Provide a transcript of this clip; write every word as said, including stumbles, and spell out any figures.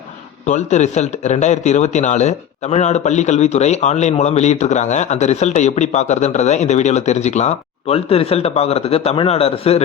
Twelfth result ரெண்டாயிரத்தி இருபத்தி நாலு தமிழ்நாடு பள்ளி கல்வித்துறை ஆன்லைன் மூலம் வெளியிட்டிருக்கிறாங்க. அந்த ரிசல்ட்டை எப்படி பார்க்கறதுன்றதை இந்த வீடியோவில் தெரிஞ்சுக்கலாம். டுவெல்த்து ரிசல்ட்டை பார்க்கறதுக்கு தமிழ்நாடு அரசு.